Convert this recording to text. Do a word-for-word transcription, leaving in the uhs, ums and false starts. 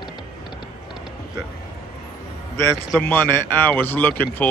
That, that's the money I was looking for.